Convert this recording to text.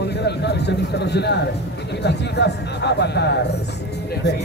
El gran Internacional y las chicas Avatars.